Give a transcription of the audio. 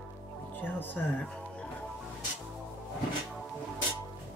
Reach outside.